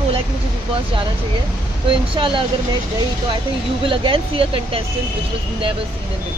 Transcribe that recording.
बोला कि मुझे बिग बॉस जाना चाहिए, तो इंशाल्लाह अगर मैं गई तो I think you will again see a contestant which was never seen in Bigg.